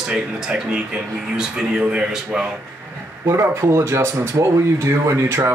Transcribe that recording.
State and the technique, and we use video there as well. What about pool adjustments? What will you do when you travel?